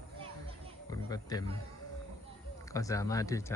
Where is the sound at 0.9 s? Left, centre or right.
Centre.